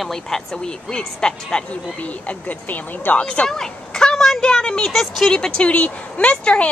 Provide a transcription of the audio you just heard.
Pet, so we expect that he will be a good family dog. So come on down and meet this cutie patootie, Mr.